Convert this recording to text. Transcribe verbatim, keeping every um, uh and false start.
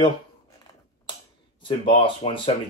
It's embossed one seventy.